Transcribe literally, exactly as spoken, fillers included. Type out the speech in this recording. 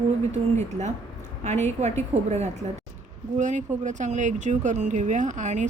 गूळ वितळून घेतला आणि एक वाटी खोबरं घातलं. गूळ आणि खोबरं चांगलं एकजीव करून घेऊया आणि.